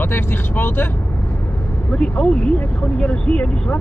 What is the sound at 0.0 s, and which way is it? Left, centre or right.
Speech, left.